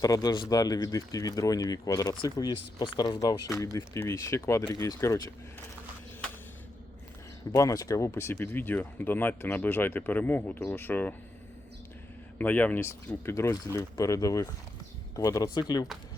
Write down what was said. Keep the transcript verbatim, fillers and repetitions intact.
Постраждалі від F P V дронів, і квадроцикл є постраждавший від F P V, ще квадрик є. Коротше, баночка в описі під відео, донатьте, наближайте перемогу, тому що наявність у підрозділів передових квадроциклів.